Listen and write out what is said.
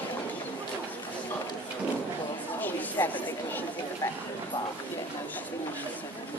She's 7 because she's in the back of the bus. Yeah, no, she's more than 7.